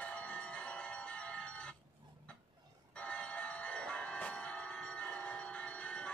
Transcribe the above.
(no speech)